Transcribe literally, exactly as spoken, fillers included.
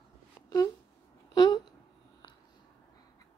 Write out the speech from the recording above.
Mm, mm.